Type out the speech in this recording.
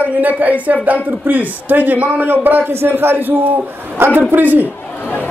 Ñu nekk ay chef d'entreprise. Tey jii mënoon nañoo braquer seen xaalisu entreprise yi.